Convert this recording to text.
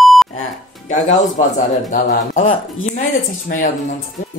Hə, qaqavuz bacarır da ala. Ala, yeməyi də çəkmək yadımdan çıxdı.